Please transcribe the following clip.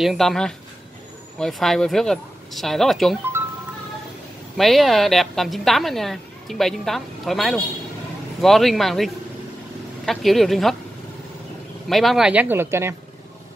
Yên tâm ha. Wifi wifi là xài rất là chuẩn. Máy đẹp tầm 98 anh nha, 97 98 thoải mái luôn. Vỏ riêng màn riêng, các kiểu đều riêng hết. Máy bán ra giá cường lực cho anh em.